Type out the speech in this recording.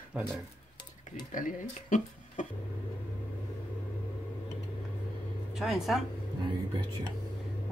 I know. Give you bellyache. Trying some. Oh, you betcha.